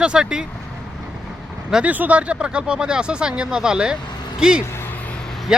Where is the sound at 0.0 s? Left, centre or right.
Centre.